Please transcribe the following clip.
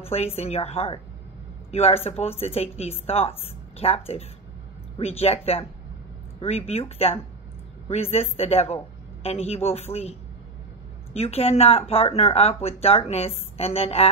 Place in your heart. You are supposed to take these thoughts captive, reject them, rebuke them, resist the devil, and he will flee. You cannot partner up with darkness and then